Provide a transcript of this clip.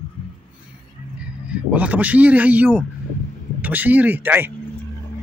والله طباشيري، هيو طباشيري، تعي.